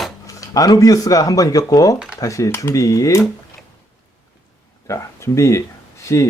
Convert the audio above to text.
아누비우스가 한번 이겼고, 다시 준비. 자, 준비.